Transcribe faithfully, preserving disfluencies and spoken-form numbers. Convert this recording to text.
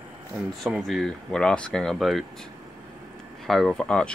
And some of you were asking about how I've actually